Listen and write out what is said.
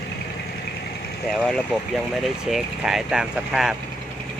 แต่ว่าระบบยังไม่ได้เช็คขายตามสภาพ